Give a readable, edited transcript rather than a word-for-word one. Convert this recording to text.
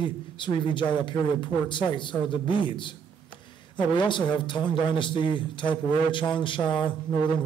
Srivijaya period port sites are the beads. We also have Tang Dynasty type ware, Changsha, Northern